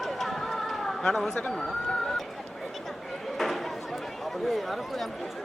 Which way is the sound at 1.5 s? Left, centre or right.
Centre.